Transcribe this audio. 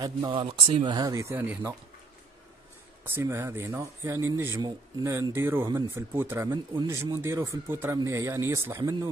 عندنا القسيمه هذه ثاني هنا، القسيمه هذه هنا، يعني نجمو نديروه من في ال poutre من، ونجمو نديروه في ال poutre من هنا، يعني يصلح منه.